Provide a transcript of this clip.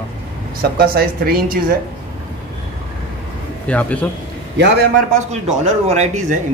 सबका size 3 inches है। यहाँ पे सर? यहाँ पे हमारे पास कुछ डॉलर वैरायटीज है।